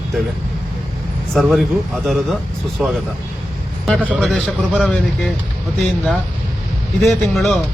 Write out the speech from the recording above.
ಸರ್ವರಿಗೂ ಆದರದ ಸುಸ್ವಾಗತ. ಕರ್ನಾಟಕ ಪ್ರದೇಶ ಕುರುಬರ ವೇದಿಕೆ ವತಿಯಿಂದ ಇದೇ ತಿಂಗಳು.